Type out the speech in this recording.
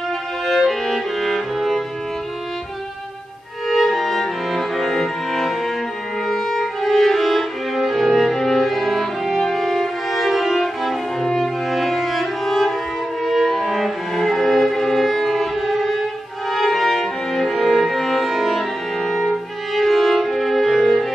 (no speech)